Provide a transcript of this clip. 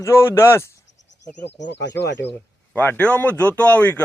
જોઉં 10. પેલો ખૂણો ખાસો વાટ્યો. વાટ્યો, હું જોતો આવું.